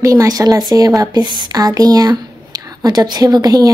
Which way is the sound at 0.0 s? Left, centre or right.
Right.